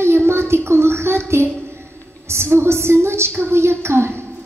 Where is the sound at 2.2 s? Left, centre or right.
Right.